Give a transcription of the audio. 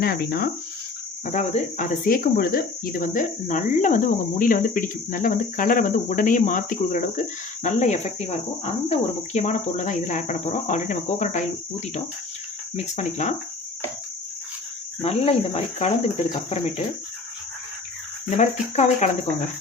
அப்படின்னா, அதாவது அதை சேர்க்கும் பொழுது இது வந்து நல்லா வந்து உங்கள் முடியில் வந்து பிடிக்கும். நல்லா வந்து கலரை வந்து உடனே மாற்றி கொடுக்குற அளவுக்கு நல்ல எஃபெக்டிவாக இருக்கும். அந்த ஒரு முக்கியமான பொருளை தான் இதில் ஆட் பண்ண போகிறோம். ஆல்ரெடி நம்ம கோகோனட் ஆயில் ஊற்றிட்டோம். மிக்ஸ் பண்ணிக்கலாம். நல்லா இந்த மாதிரி கலந்து விட்டதுக்கு அப்புறமேட்டு இந்த மாதிரி திக்காகவே கலந்துக்கோங்க.